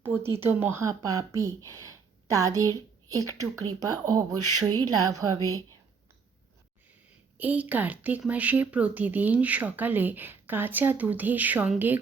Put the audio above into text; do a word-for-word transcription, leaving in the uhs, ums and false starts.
পতিত মহাপাপী, তাদের একটু কৃপা অবশ্যই লাভ হবে। এই কার্তিক মাসে প্রতিদিন সকালে কাঁচা দুধের সঙ্গে।